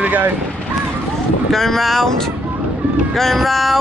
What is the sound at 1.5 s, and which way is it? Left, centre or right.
Speech, centre.